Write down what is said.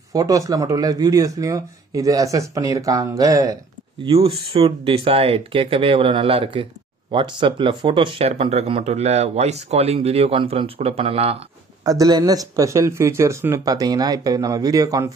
ஃபோட்டோஸில் மட்டும் இல்லை, வீடியோஸ்லையும் இது அசஸ் பண்ணியிருக்காங்க. You should decide. கேட்கவே எவ்வளோ நல்லா இருக்குது. வாட்ஸ்அப்பில் ஃபோட்டோஸ் ஷேர் பண்ணுறதுக்கு மட்டும் இல்லை, voice calling, video conference கூட பண்ணலாம். அதில் என்ன ஸ்பெஷல் ஃபீச்சர்ஸ்னு பார்த்தீங்கன்னா, இப்போ நம்ம வீடியோ.